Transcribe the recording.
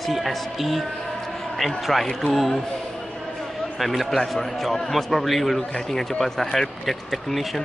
and try to, I mean, apply for a job. Most probably you will be getting a job as a help desk technician.